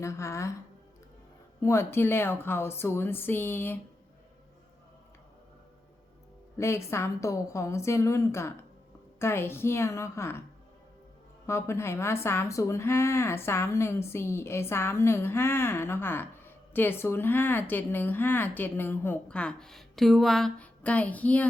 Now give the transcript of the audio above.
นะคะ งวดที่แล้วเขา04เลข3โตวของเส้นรุ่นกะไก่เคียงเนาะค่ะ พอเพิ่นให้มา305 314เอ้ย315เนาะค่ะ705 715 716ค่ะ ถือว่าใกล้เคียง